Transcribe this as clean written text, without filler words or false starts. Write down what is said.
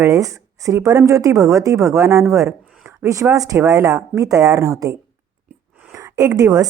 वेळेस श्री परमज्योती भगवती भगवानांवर विश्वास ठेवायला मी तयार नव्हते. एक दिवस.